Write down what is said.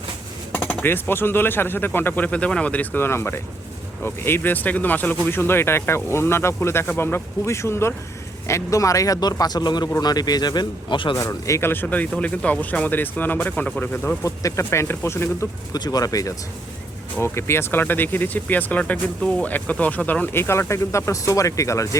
Dress পছন্দ হলে সাথে সাথে কন্ট্যাক্ট করে ফেলতে পারেন আমাদের স্ক্রিন নাম্বারে। ওকে, এই ড্রেসটা কিন্তু মাশাআল্লাহ খুবই সুন্দর। এটা একটা ওড়নাটাও খুলে দেখাবো আমরা, খুবই সুন্দর, একদম 2.5 হাত বড় 5 হাত লংয়ের উপর ওড়নাটি পেয়ে যাবেন, অসাধারণ। এই কালেকশনটা নিতে হলে কিন্তু অবশ্যই আমাদের স্ক্রিন নাম্বারে কন্ট্যাক্ট করে ফেলতে হবে। প্রত্যেকটা প্যান্টের পোর্শনে কিন্তু কুচি করা পেয়ে যাচ্ছে। ওকে, পেঁয়াজ কালারটা দেখিয়ে দিচ্ছি। পেঁয়াজ কালারটা কিন্তু এক কথা অসাধারণ। এই কালারটা কিন্তু আপনার সোবার একটি কালার, যে